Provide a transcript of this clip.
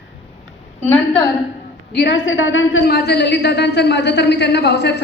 नंतर गिरासे दादांचं आणि माझं, ललित दादांचं आणि माझं, तर मी त्यांना भाऊसाहेब.